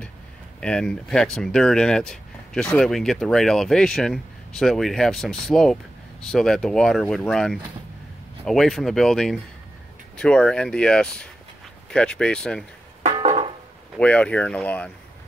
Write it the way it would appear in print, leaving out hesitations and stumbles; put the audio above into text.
And pack some dirt in it just so that we can get the right elevation, so that we'd have some slope so that the water would run away from the building to our NDS catch basin way out here in the lawn.